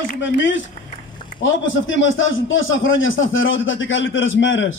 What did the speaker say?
Εμείς, όπως αυτοί μας τάζουν τόσα χρόνια σταθερότητα και καλύτερες μέρες.